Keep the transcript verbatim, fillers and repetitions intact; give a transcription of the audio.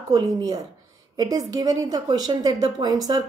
Collinear. It is given in the question that the points are